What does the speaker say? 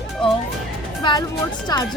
12 volts charger.